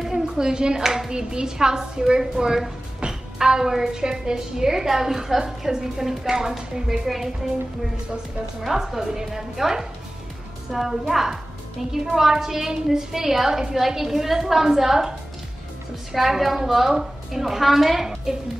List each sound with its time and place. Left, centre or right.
0.1 s clapping: right
0.8 s a woman's voice: centre
1.1 s a woman's voice: right
8.9 s a woman's voice: centre
16.1 s a woman's voice: centre